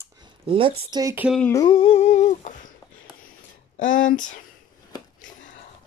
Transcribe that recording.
Let's take a look. And